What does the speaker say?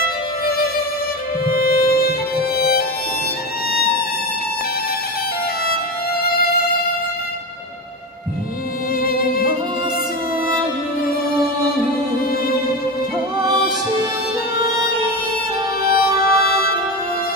(no speech)